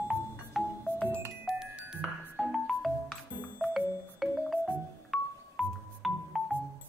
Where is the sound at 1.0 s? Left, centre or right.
Right.